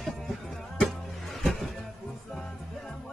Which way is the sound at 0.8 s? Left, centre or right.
Centre.